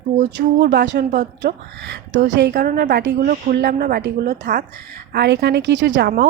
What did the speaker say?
প্রচুর বাসনপত্র, তো সেই কারণে বাটিগুলো খুললাম না, বাটিগুলো থাক। আর এখানে কিছু জামাও।